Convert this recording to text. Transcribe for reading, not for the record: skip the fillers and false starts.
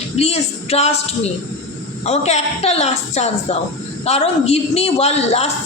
Please trust me, আমাকে একটা last chance দাও। কারণ give me one last.